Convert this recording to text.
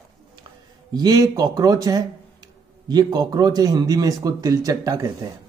ये कॉकरोच है, ये कॉकरोच है, हिंदी में इसको तिलचट्टा कहते हैं।